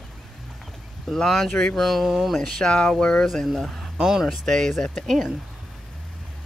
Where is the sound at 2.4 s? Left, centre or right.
Centre.